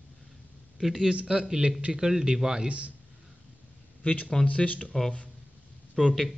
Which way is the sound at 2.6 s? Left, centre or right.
Right.